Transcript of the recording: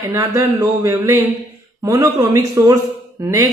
Another low wavelength monochromic source next.